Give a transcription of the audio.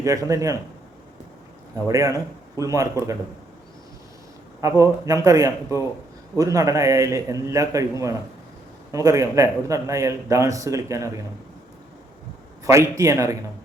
Dedication തന്നെയാണ്. അവിടെയാണ് full mark കൊടുക്കേണ്ടത്. അപ്പോൾ നമുക്കറിയാം, ഇപ്പോൾ ഒരു നടനായാൽ എല്ലാ കഴിവും വേണം. നമുക്കറിയാം അല്ലേ? ഒരു നടനായാൽ ഡാൻസ് കളിക്കാൻ അറിയണം, ഫൈറ്റ് ചെയ്യാൻ അറിയണം.